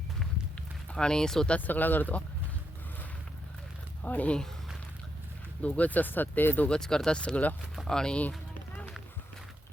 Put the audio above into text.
आणि स्वतःच सगळा करतो आणि दोघंच असतात ते, दोघंच करतात सगळं. आणि.